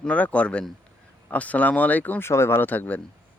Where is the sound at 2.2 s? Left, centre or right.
Left.